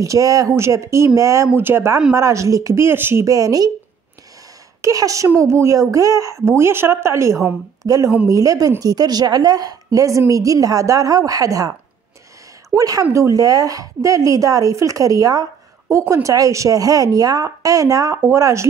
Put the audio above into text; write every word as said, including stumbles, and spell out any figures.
الجاه وجاب إمام وجاب عم راجلي كبير شيباني. كي حشموا بويا وكاع، بويا شرط عليهم قال لهم إلا بنتي ترجع له لازم يدير لها دارها وحدها. والحمد لله دار لي داري في الكريه، وكنت عايشة هانية أنا وراجلي.